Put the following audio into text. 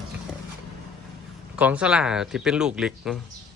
กองสลาที่เป็นลูกเหล็กเนาะ